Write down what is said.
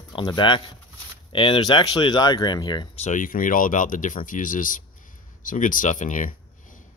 On the back. And there's actually a diagram here, so you can read all about the different fuses. Some good stuff in here.